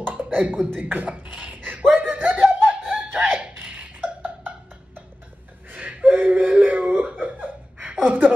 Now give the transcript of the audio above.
I go take am. Why they do their life enjoy? After.